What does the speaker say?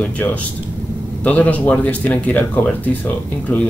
Jost. Todos los guardias tienen que ir al cobertizo, incluido.